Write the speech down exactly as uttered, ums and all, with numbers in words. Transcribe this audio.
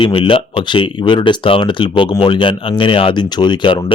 ഇല്ല. പക്ഷേ ഇവരുടെ സ്ഥാപനത്തിൽ പോകുമ്പോൾ ഞാൻ അങ്ങനെ ആദ്യം ചോദിക്കാറുണ്ട്.